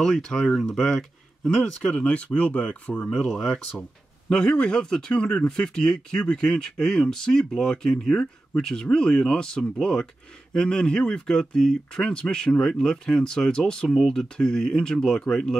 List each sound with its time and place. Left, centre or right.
0.0 s speech: centre